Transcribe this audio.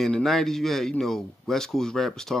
In the 90s, you had, you know, West Coast rappers talking.